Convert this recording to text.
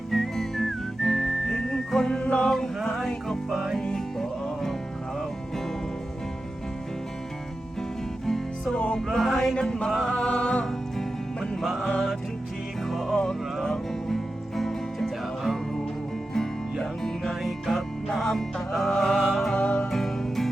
เห็นคนร้องไห้ก็ไปปลอบเขา โศกร้ายนั้นมา มันมาถึงที่ของเรา จะเอายังไงกับน้ำตา